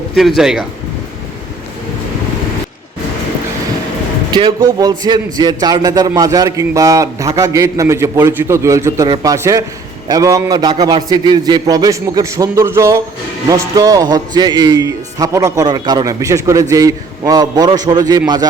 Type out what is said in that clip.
ভক্তির জায়গা। কেউ কেউ বলছেন যে চার নেতার মাজার কিংবা ঢাকা গেট নামে যে পরিচিত দোয়েল চত্বরের পাশে এবং ঢাকা ভার্সিটির যে প্রবেশ মুখের সৌন্দর্য নষ্ট হচ্ছে এই স্থাপনা করার কারণে, বিশেষ করে যেই বড় সড়ো যে মাজার।